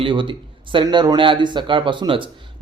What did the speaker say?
होती. सरेंडर होण्याआधी सकाळपासूनच.